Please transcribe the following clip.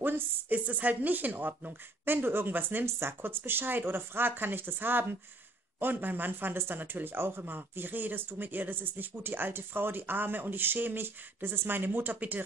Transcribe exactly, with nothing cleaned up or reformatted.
Uns ist es halt nicht in Ordnung. Wenn du irgendwas nimmst, sag kurz Bescheid oder frag, kann ich das haben? Und mein Mann fand es dann natürlich auch immer, wie redest du mit ihr, das ist nicht gut, die alte Frau, die Arme, und ich schäme mich, das ist meine Mutter, bitte.